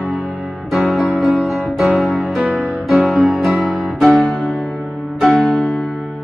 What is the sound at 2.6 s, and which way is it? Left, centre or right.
Music, centre.